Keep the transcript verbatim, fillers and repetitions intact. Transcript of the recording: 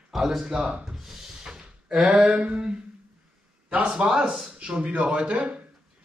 Alles klar. Ähm, das war's schon wieder heute.